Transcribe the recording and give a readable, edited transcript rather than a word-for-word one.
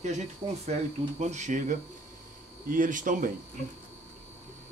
Que a gente confere tudo quando chega e eles estão bem.